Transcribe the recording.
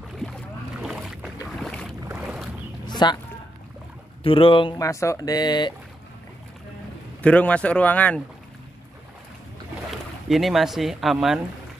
Sak durung masuk ruangan. Ini masih aman.